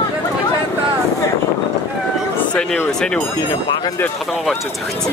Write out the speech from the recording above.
Сэний хүүхдийн баган дээр толгоогоо очиж зөгцсөн.